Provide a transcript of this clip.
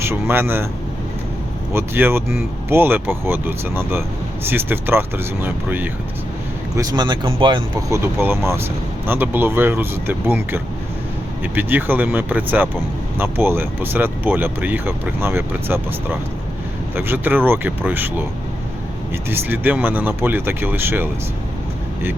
Що в мене от є одне поле, походу, це треба сісти в трактор зі мною проїхатись. Колись в мене комбайн, походу, поламався. Треба було вигрузити бункер. І під'їхали ми прицепом на поле, посеред поля приїхав, пригнав я прицепа з трактора. Так вже 3 роки пройшло. І ті сліди в мене на полі так і лишились. І